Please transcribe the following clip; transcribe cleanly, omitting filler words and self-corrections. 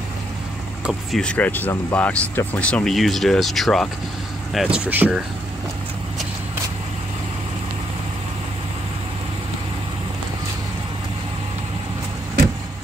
A couple few scratches on the box. Definitely somebody used it as a truck, that's for sure.